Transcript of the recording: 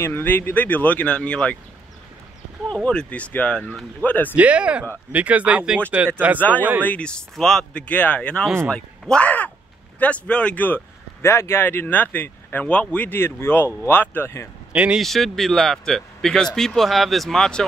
They be looking at me like, well, what is this guy? What does he know about? Because they think that I watched a Tanzanian lady slap the guy, and I was like, wow, that's very good. That guy did nothing, and what we did, we all laughed at him. And he should be laughed at, because people have this macho